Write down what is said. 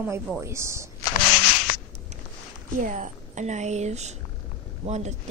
My voice. Yeah, and I just want to